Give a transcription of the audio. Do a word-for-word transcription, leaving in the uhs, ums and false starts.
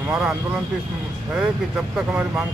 हमारा आंदोलन तो इस है कि जब तक हमारी मांग।